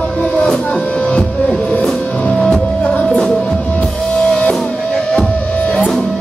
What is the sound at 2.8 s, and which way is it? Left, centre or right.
Music, left.